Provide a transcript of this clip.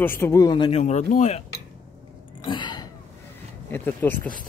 То, что было на нем родное, это то, что